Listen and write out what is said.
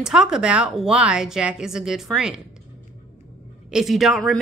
Talk about why Jack is a good friend. If you don't remember,